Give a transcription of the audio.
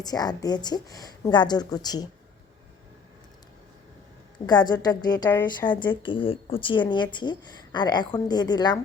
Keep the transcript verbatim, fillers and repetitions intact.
আর দিয়েছি গাজর কুচি। গাজরটা গ্রেটারের সাহায্যে কুচিয়ে নিয়েছি। আর এখন দিয়ে দিলাম।